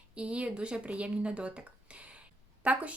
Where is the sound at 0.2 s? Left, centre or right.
Right.